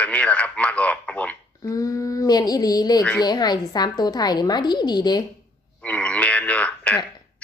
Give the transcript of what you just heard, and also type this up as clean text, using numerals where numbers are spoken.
แบบนี้แหละครับ มักออกครับผม อืมแม่นอีหลีเลขที่ให้ที่สามตัวท้ายนี่มาดีดีเด้ อืมแม่นอยู่แต่